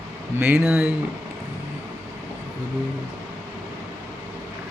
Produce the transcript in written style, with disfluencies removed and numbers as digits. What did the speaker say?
മെയിനായി ഒരു.